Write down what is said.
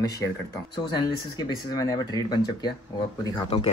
में शेयर करता हूँ। सो उस एनालिसिस के बेसिस में मैंने यहाँ पर ट्रेड पंचअप किया, वो आपको दिखाता हूँ।